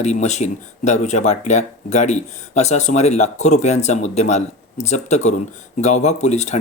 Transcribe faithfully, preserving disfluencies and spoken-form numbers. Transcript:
Machine, दारूच्या बाटल्या, गाडी असा सुमारे लाखो रुपयांचा मुद्देमाल जप्त करून गावभाग पोलीस ठाणे.